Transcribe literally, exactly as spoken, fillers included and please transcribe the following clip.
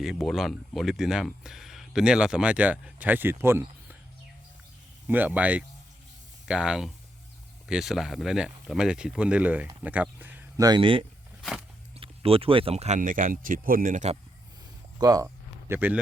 โบรอนโมลิบดีนัม ตัวนี้เราสามารถจะใช้ฉีดพ่น เมื่อใบ กลาง เพสลาดมาแล้วเนี่ยสามารถจะฉีดพ่นได้เลยนะครับนอกจากนี้ ตัวช่วยสำคัญในการฉีดพ่นเนี่ยนะครับ ก็จะเป็นเรื่อง